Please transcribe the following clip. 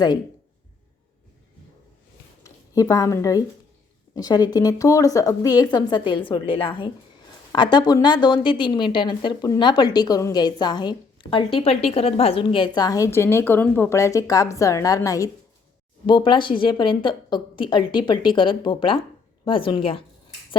जाईल. हे पहा मंडळी, अशा रीतीने थोडंसं अगदी 1 चमचा तेल सोडलेलं आहे. आता पुन्हा 2 ते 3 मिनिटांनंतर पुन्हा पलटी करून घ्यायचं आहे. अलटी पलटी करत भाजून घ्यायचं आहे, जेणेकरून भोपळ्याचे काप जळणार नाहीत. भोपळा शिजेपर्यंत अगदी अलटी पलटी करत भोपळा भाजून घ्या.